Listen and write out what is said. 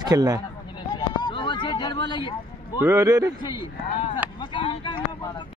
खेलना है। अरे अरे।